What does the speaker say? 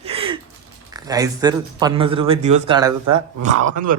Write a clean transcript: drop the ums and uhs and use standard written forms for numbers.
काहीच तर 50 रुपये दिवस काढायचा होता भावांवर.